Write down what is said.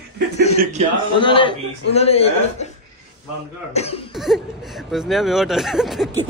उन्होंने एक बंद कर। उसने हमें होटल।